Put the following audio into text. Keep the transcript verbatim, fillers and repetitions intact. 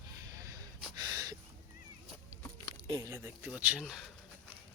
এই যে দেখতে পাচ্ছেন।